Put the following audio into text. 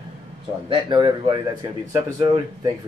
So on that note, everybody, that's going to be this episode. Thank you for